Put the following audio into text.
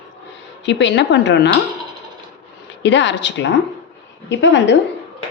இப்போ என்ன பண்ணுறோன்னா இதை அரைச்சிக்கலாம். இப்போ வந்து